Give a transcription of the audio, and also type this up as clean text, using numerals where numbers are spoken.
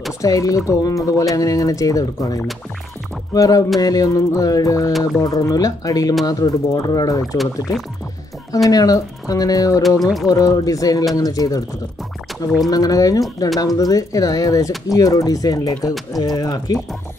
സ്റ്റൈലിൽ തോന്നുന്നത് പോലെ അങ്ങനെ അങ്ങനെ ചെയ്തെടുക്കുകയാണ് ചെയ്യുന്നത്. വേറെ മേലെയൊന്നും ബോർഡറൊന്നുമില്ല, അടിയിൽ മാത്രം ഒരു ബോർഡർ അവിടെ വെച്ച് കൊടുത്തിട്ട് അങ്ങനെയാണ് അങ്ങനെ ഓരോന്നും ഓരോ ഡിസൈനിൽ അങ്ങനെ ചെയ്തെടുത്തത്. അപ്പോൾ ഒന്നങ്ങനെ കഴിഞ്ഞു. രണ്ടാമത്തത് ഇതാ ഏകദേശം ഈ ഒരു ഡിസൈനിലേക്ക് ആക്കി.